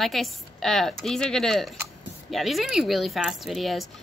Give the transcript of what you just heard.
These are gonna be really fast videos.